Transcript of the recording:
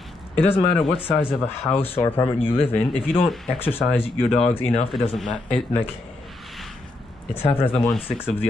It doesn't matter what size of a house or apartment you live in. If you don't exercise your dogs enough, it doesn't matter. It's half less than 1/6 of the